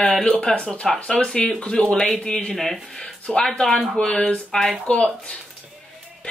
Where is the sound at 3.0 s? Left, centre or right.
Left.